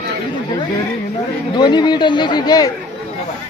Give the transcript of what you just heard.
दोन्ही बी डल्ले तिथे.